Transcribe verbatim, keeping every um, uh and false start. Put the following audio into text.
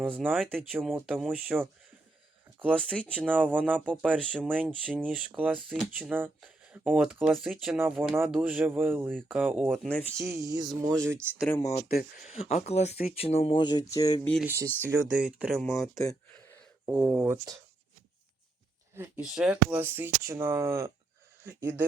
Знаєте чому? Тому що класична, вона, по-перше, менше, ніж класична. От, класична вона дуже велика. От, не всі її зможуть тримати. А класичну можуть е, більшість людей тримати. От. І ще класична іде.